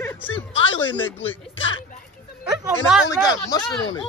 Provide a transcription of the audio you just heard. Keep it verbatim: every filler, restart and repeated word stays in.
She violating that glick. God. And it only got mustard on it.